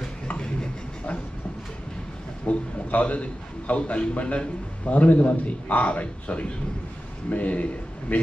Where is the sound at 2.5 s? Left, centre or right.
Left.